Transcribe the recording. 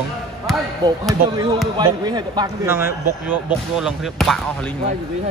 បុកឲ្យទៅវាហូវាយវាឲ្យទៅបាក់ ហ្នឹងហើយបុកយកបុកយកឡើងគ្នាបាក់អស់លីងហ្មង។